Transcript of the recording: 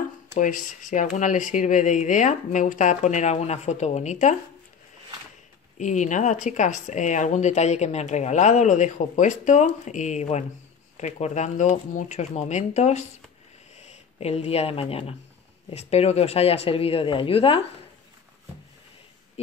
Pues si alguna le sirve de idea, me gusta poner alguna foto bonita. Y nada, chicas, algún detalle que me han regalado lo dejo puesto y bueno, recordando muchos momentos el día de mañana. Espero que os haya servido de ayuda.